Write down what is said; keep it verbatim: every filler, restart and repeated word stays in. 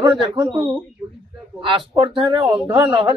ଆପଣ ଦେଖନ୍ତୁ, ଆସ୍ପର୍ଦ୍ଧାରେ ଅନ୍ଧ ନହେଲେ।